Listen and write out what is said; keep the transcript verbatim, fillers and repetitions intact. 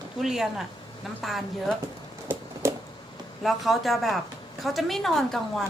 ทุเรียนอะน้ำตาลเยอะ แล้วเขาจะแบบเขาจะไม่นอนกลางวัน